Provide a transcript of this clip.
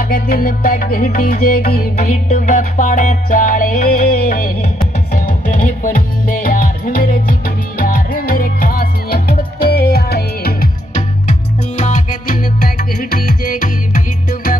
लागे दिन peg DJ की बीट वे पाड़े चाले। से उड़ने परिंदे यार मेरे जिगरी यार मेरे खास ये कुड़ते आए। लागे दिन पैग डीजे की बीट वे।